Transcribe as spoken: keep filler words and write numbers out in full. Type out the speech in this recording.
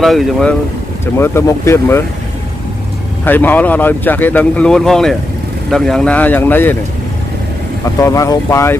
ត្រូវចាំមើលចាំមើលទៅមុខទៀតមើលហើយមកនោះអត់ឲ្យម្ចាស់គេដឹងខ្លួនផងនេះដឹងយ៉ាងណាយ៉ាងណីឯនេះអត់តមកហូបបាយ។